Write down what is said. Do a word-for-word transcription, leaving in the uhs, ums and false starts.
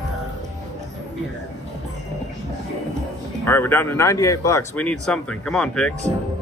All right, we're down to ninety-eight bucks. We need something. Come on, pigs.